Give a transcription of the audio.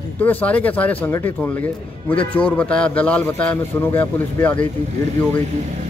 तो वे सारे के सारे संगठित होने लगे। मुझे चोर बताया, दलाल बताया, मैं सुनो गया, पुलिस भी आ गई थी, भीड़ भी हो गई थी।